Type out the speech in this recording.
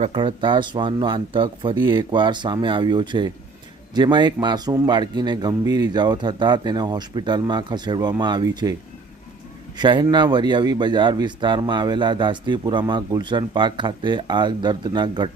રખડતા શ્વાનનો આતંક ફરી એકવાર સામે આવ્યો છે, જેમાં એક માસૂમ બાળકીને ગંભીર ઇજાઓ થતાં તેને હોસ્પિટલમાં ખસેડવામાં આવી છે. શહેરના વરિયાવી બજાર વિસ્તારમાં આવેલા ધાસ્તીપુરામાં ગુલશન પાર્ક ખાતે આ દર્દનાક ઘટના.